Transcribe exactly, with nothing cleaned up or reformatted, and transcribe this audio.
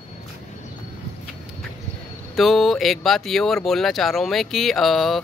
तो एक बात ये और बोलना चाह रहा हूँ मैं कि आ,